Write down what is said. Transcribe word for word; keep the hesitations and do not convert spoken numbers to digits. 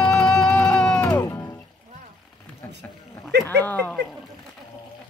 Wow.